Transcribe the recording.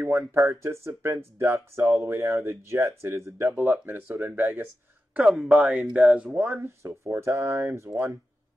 Participants, Ducks all the way down to the Jets. It is a double up, Minnesota and Vegas combined as one. So 4 times, 1,